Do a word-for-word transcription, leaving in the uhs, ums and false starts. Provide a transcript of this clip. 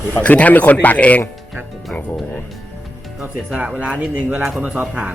คือท่านเป็นคนปักเอง ครับผม โอ้โห ก็เสียสละเวลานิดนึงเวลาคนมาสอบถาม